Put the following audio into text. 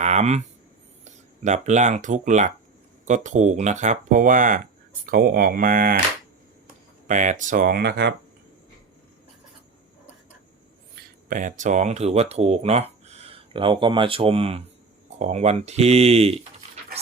3 ดับล่างทุกหลักก็ถูกนะครับ เพราะว่าเขาออกมา 82 นะครับ 82 ถือว่าถูกเนาะ เราก็มาชมของวันที่